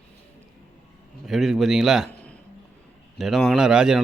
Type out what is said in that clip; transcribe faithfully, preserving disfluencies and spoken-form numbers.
எப்படி இருக்குது பார்த்தீங்களா? இந்த இடம் வாங்கினா ராஜ.